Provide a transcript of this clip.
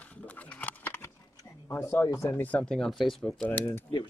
I saw you send me something on Facebook, but I didn't. Yeah.